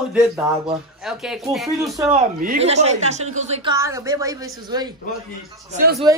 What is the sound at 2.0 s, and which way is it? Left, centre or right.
A woman's voice, centre.